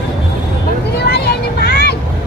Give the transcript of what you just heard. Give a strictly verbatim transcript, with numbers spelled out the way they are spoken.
મંદિરી વાળી એની.